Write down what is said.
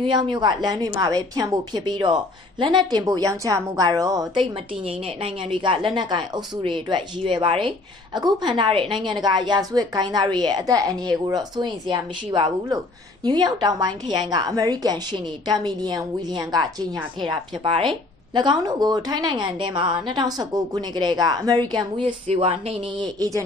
နယူးယောက်မြို့ကလမ်းတွေမှာပဲဖြန့်ဖို့ဖြစ်ပြီးတော့လက်နက်တင်ပို့ရောင်းချမှုကတော့တိတ်မတည်ငြိမ်တဲ့နိုင်ငံတွေကလက်နက်ကိုင်အုပ်စုတွေအတွက်ရည်ရွယ်ပါတယ်။အခုဖမ်းထားတဲ့နိုင်ငံတကာရာဇဝတ်ဂိုင်းသားတွေရဲ့အသက်အန္တရာယ်ကိုတော့စိုးရိမ်စရာမရှိပါဘူးလို့နယူးယောက်တောင်ပိုင်းခရိုင်ကအမေရိကန်ရှေ့နေဒါမီလီယန်ဝီလီယံကကြေညာခဲ့တာဖြစ်ပါတယ်။၎င်းတို့ကိုထိုင်းနိုင်ငံထဲမှာ2019ခုနှစ်ကတည်းကအမေရိကန်မူးယစ်ဆေးဝါးနှိမ်နင်းရေးအေဂျင်